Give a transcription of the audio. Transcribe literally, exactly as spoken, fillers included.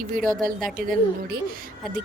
ವಿಡಿಯೋದಲ್ಲಿ ದಾಟಿದೆ ನೋಡಿ. ಅದಕ್ಕೆ.